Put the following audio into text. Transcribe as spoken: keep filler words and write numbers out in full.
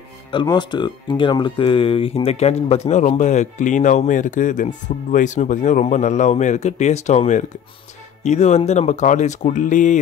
Almost இங்கே நம்மளுக்கு இந்த கேன்டீன் பார்த்திங்கன்னா ரொம்ப க்ளீனாகவுமே இருக்குது. தென் ஃபுட் வைஸுமே பார்த்திங்கன்னா ரொம்ப நல்லாவுமே இருக்குது, டேஸ்ட்டாகவுமே இருக்குது. இது வந்து நம்ம காலேஜ்குள்ளேயே.